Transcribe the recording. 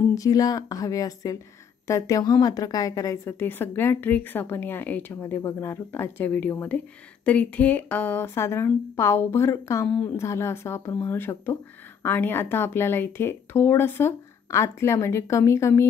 उंचीला हवे असेल तर तेव्हा मात्र काय करायचं ते सगळ्या ट्रिक्स आपण याच्यामध्ये बघणार आहोत आजच्या व्हिडिओमध्ये. तर इथे साधारण पावभर काम झालं असं आपण म्हणू शकतो. आणि आता आपल्याला इथे थोडंसं आतल्या म्हणजे कमी कमी.